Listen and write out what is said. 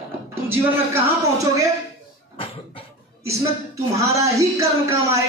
तुम जीवन में कहां पहुंचोगे, इसमें तुम्हारा ही कर्म काम आएगा।